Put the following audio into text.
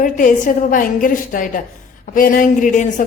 Taste ചെയ്തപ്പോൾ ഭയങ്കര ഇഷ്ടമായിട്ടാണ്. അപ്പോൾ ഞാൻ ആ ഇൻഗ്രീഡിയൻസ്.